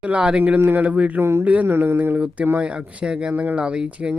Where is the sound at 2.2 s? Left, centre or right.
Right.